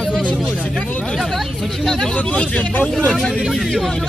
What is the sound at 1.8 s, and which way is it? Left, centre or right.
Speech, centre.